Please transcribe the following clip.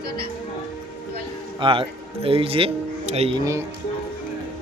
আর এই যে এই ইনি।